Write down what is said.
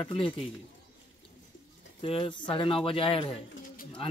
टुली है कही ते 9:30 बजे आए रहे।